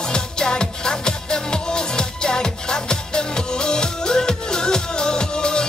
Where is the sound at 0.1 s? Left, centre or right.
Centre.